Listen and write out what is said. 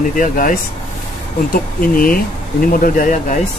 Ini dia guys. Untuk ini model dia ya guys.